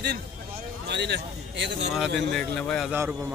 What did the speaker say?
मादिन देख लें भाई, 1000 रुपये।